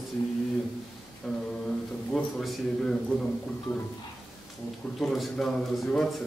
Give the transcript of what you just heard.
И этот год в России объявлен годом культуры. Вот, культура всегда надо развиваться.